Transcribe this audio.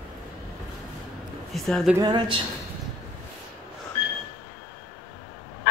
Is that the garage?